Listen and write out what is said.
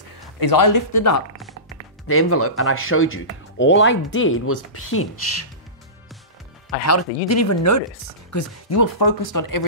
Is I lifted up the envelope and I showed you. All I did was pinch. I held it there. You didn't even notice because you were focused on everything.